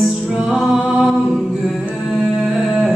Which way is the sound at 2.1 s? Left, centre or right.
Centre.